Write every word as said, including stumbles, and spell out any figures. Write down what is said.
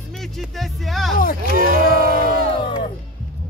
Smith T C A! Aqui!